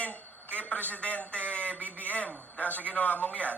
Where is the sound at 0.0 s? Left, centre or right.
Left.